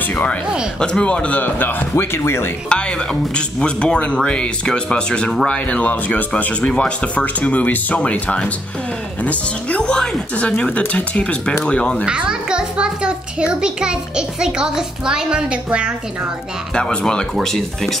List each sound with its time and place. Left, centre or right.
0.0 s a sound: left
0.7 s speech: centre; by 2.0 s left
2.1 s speech: left
2.7 s speech: centre
11.1 s speech: left
12.1 s a child's voice: centre
16.7 s speech: centre
17.4 s speech: centre